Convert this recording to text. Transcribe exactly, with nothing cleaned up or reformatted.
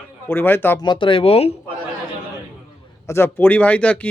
পরিবাহী তাপমাত্রা এবং, আচ্ছা, পরিবাহিতা কি?